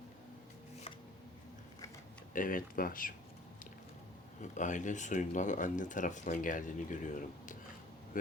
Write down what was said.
Evet, var. Aile soyumdan anne tarafından geldiğini görüyorum.